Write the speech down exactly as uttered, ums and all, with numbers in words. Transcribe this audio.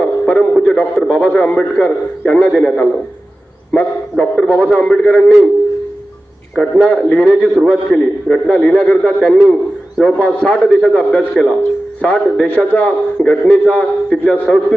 परमपूज्य डॉक्टर बाबासाहेब आंबेडकर यांना देण्यात आलं. मग डॉक्टर बाबासाहेब आंबेडकरांनी घटना लिहिण्याची सुरुवात केली. घटना लिहिण्याकरता त्यांनी जवळपास साठ देशाचा अभ्यास केला. साठ देशाचा घटनेचा, तिथल्या संस्कृती.